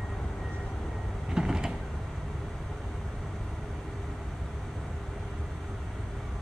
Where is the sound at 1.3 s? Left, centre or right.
Centre.